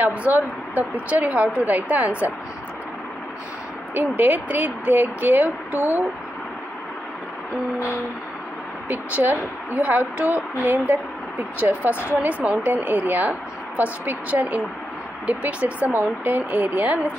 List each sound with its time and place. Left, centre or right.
0.0 s speech: right
3.9 s speech: right
8.8 s speech: right